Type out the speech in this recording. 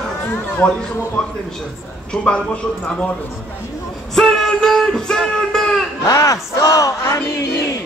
تاریخ ما پاک نمی‌شه، چون برای ما شد نماد ما. Say her name, say her name. مهسا امینی.